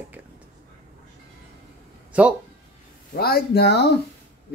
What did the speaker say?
So right now.